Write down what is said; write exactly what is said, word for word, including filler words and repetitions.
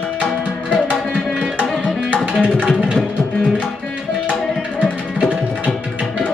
(no speech)